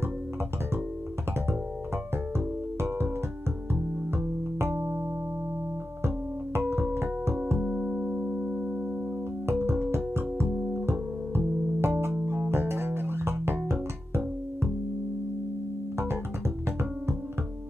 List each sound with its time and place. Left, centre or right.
2.3 s music: right
4.6 s music: right
6.7 s music: right
7.6 s music: centre
9.5 s music: right
12.4 s music: right